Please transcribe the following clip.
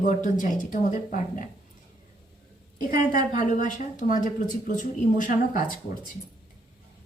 পরিবর্তন চাইছে তোমাদের পার্টনার। এখানে তার ভালোবাসা তোমাদের প্রতি প্রচুর ইমোশনও কাজ করছে।